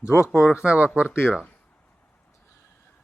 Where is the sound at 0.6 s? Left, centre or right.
Right.